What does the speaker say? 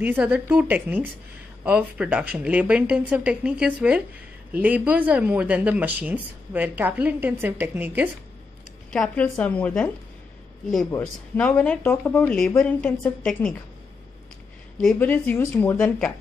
These are the two techniques of production. Labor intensive technique is where labors are more than the machines, where capital intensive technique is capitals are more than labors. Now when I talk about labor intensive technique, labor is used more than capital.